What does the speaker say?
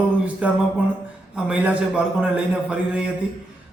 વિસ્તારમાં પણ આ મહિલા છે બાળકોને લઈને ફરી રહી હતી.